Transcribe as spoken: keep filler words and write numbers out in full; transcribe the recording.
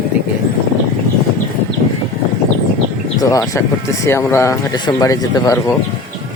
দিকে। তো আশা করতেছি আমরা রেশম বাড়ি যেতে পারবো।